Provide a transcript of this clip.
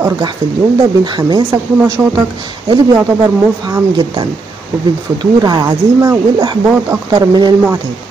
أرجح في اليوم ده بين حماسك ونشاطك اللي بيعتبر مفعم جدا، وبين فتور العزيمة والإحباط أكتر من المعتاد.